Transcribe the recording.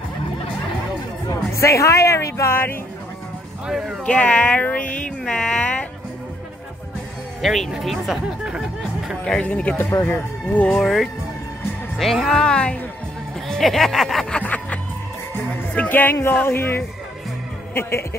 Say hi, everybody. Gary, Matt. They're eating pizza. Gary's gonna get the burger. Ward, say hi. The gang's all here.